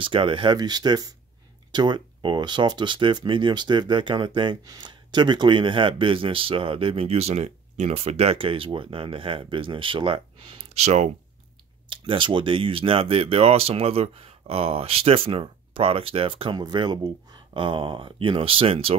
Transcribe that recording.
It's got a heavy stiff to it, or a softer stiff, medium stiff, that kind of thing. Typically in the hat business, they've been using it, you know, for decades, whatnot, in the hat business, shellac. So that's what they use. Now, there are some other stiffener products that have come available, you know, since.